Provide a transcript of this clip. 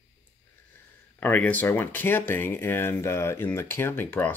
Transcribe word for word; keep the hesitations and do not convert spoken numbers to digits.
All right, guys, so I went camping, and uh, in the camping process,